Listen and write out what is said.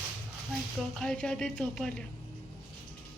ऐक, खायच्या आधी झोप आल्या.